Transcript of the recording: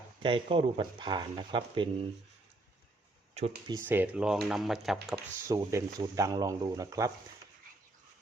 ใจก็ดูผ่านๆนะครับ เป็น ชุดพิเศษลองนำมาจับกับสูตรเด่นสูตรดังลองดูนะครับ